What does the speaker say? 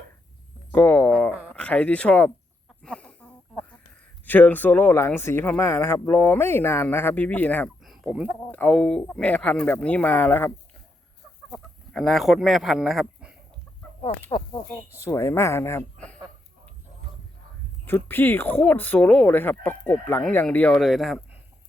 ก็ใครที่ชอบ เชิงโซโล่หลังสีพม่านะครับ รอไม่นานนะครับ พี่ๆนะครับ ผมเอาแม่พันธุ์แบบนี้มาแล้วครับ อนาคตแม่พันธุ์นะครับ สวยมากนะครับ ชุดพี่โคตรโซโล่เลยครับ ประกบหลังอย่างเดียวเลยนะครับ